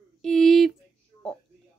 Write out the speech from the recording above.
I.